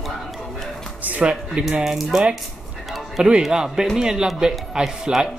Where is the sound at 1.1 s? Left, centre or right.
Right.